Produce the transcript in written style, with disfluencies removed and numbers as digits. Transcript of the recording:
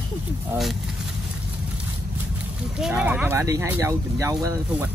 Ừ. Trời, các bạn đi hái dâu, chùm dâu thu hoạch.